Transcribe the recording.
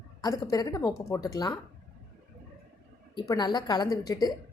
அதுக்கு பிறகு நம்ம உப்பு போட்டுக்கலாம். இப்போ நல்லா கலந்து விட்டுட்டு.